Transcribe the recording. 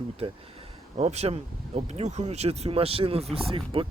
В общем, обнюхуючи цю машину з усіх боків.